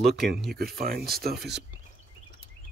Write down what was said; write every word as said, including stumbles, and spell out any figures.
Looking, you could find stuff is.